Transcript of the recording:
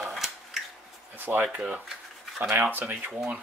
It's like an ounce in each one.